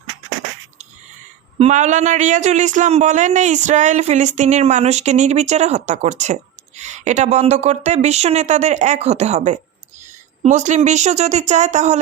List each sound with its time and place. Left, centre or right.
1.5 s speech: right